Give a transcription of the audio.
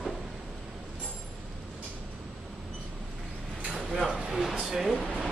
We are eating.